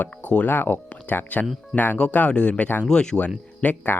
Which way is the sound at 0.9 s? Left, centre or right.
Left.